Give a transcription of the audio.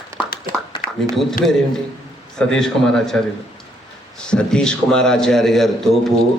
మీ పూర్తి పేరు ఏమిటి? సతీష్ కుమార్ ఆచార్యులు. సతీష్ కుమార్ ఆచార్య గారు తోపు.